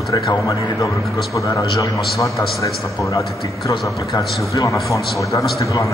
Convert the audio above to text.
Rekao u maniri dobrog gospodara, želimo sva ta sredstva povratiti kroz aplikaciju, bilo na Fond solidarnosti, bilo na